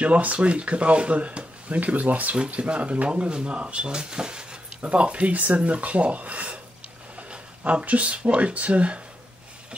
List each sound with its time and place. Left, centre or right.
0.0 s speech: right